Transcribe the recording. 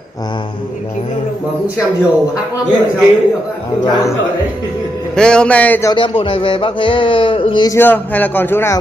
À, đấy. Mà cũng xem nhiều hãng lắm rồi. Nghiên cứu. À, rồi. Thế hôm nay cháu đem bộ này về bác thấy ưng ý chưa? Hay là còn chỗ nào?